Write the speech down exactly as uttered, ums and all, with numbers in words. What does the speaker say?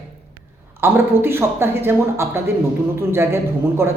আমরা প্রতি সপ্তাহে যেমন আপনাদের নতুন নতুন জায়গায় ভ্রমণ করা।